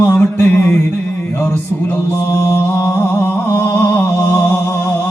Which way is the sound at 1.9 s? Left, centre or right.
Left.